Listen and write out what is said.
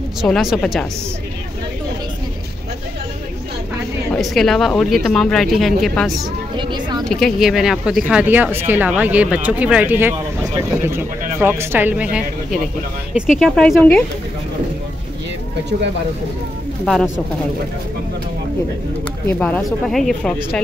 1650। और इसके अलावा और ये तमाम वैरायटी है इनके पास, ठीक है। ये मैंने आपको दिखा दिया। उसके अलावा ये बच्चों की वैरायटी है, देखिए फ्रॉक स्टाइल में है। ये देखिए, इसके क्या प्राइस होंगे? ये बच्चों का 1200। 1200 का है ये। ये 1200 का है, ये फ्रॉक स्टाइल।